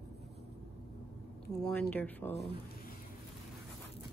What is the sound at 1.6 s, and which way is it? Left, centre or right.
Speech, centre.